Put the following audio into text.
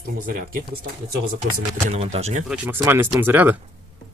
Струму зарядки. Для цього запросимо таке навантаження. До речі, максимальний струм заряду.